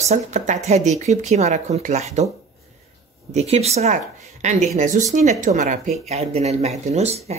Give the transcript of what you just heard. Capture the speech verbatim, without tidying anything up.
بصل قطعتها des cubes كيما راكم تلاحظوا، des cubes صغار. عندي هنا زوج سنينات توم râpés، عندنا المعدنوس.